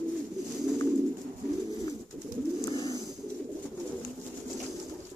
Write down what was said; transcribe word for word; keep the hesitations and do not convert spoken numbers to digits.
(no speech)